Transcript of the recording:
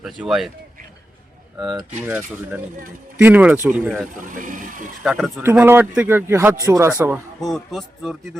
त्याची वायर तीन वेळा चोरीला नेलेली. तीन वेळा चोरी. तीन वेळा चोरीला गेली. एक स्टार्टर चोरीला गेली. तुम्हाला वाटते का की हाच चोर असावा? हो, तोच चोर तिथून.